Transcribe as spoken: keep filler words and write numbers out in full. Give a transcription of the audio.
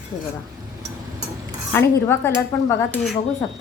हे बघा, आणि हिरवा कलर पण बघा, तुम्ही बघू शकता.